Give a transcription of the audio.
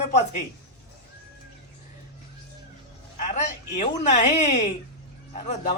પછી. અરે એવું નહીં, અરે દવા.